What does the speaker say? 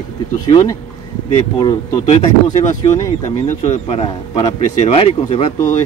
Instituciones por todas estas conservaciones y también para preservar y conservar todo.